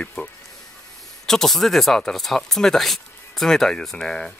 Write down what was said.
ップ。ちょっと素手で触ったらさ、冷たい、冷たいですね。